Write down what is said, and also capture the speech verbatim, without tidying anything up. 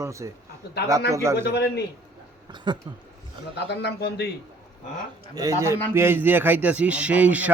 আপনার দাদার নাম কি কইতে পারেননি? আপনার দাদার নাম কোন দি? এই যে পেঁয়াজ দিয়ে খাইতেছি, সেই।